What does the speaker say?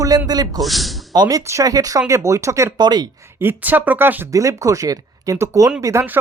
খুললেন দিলীপ ঘোষ। অমিত শাহের সঙ্গে বৈঠকের পরেই ইচ্ছা প্রকাশ দিলীপ ঘোষের, কিন্তু কোন বিধানসভা।